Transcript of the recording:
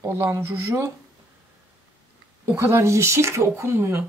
Olan ruju o kadar yeşil ki okunmuyor.